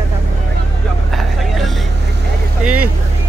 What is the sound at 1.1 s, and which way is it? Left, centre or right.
Speech, centre.